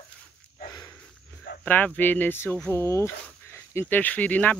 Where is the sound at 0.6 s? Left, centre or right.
Left.